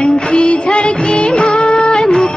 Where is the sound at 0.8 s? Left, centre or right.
Left.